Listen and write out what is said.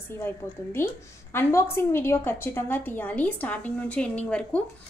Receive అయిపోతుంది. Unboxing video ఖచ్చితంగా తీయాలి, స్టార్టింగ్ నుంచి ఎండింగ్ వరకు.